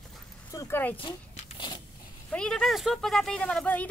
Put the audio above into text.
चूल करायची. पण इथं कसं सोपं जातं, इथं मला.